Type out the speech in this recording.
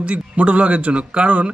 মোটো ব্লগের জন্য, কারণ।